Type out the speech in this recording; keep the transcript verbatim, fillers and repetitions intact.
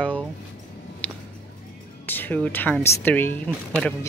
Two times three, whatever you